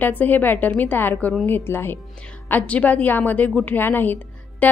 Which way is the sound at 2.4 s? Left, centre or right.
Left.